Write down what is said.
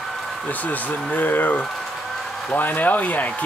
This is the new Lionel Yankee.